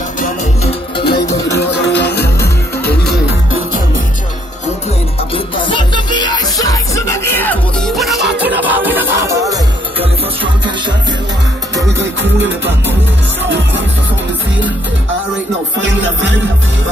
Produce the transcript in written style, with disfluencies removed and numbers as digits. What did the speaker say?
Put the VI signs in the air. Put them up, put them up, put them up. Alright, girl, if I strong 10 shots, girl, we going cool in the back. You cool for something feel. Alright, now find me a vibe.